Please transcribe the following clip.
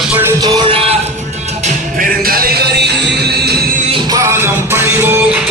தோழா, பெருந்தலைவரின் பாதம் பணிவோம்.